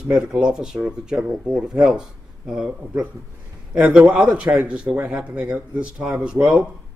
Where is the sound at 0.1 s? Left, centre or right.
Right.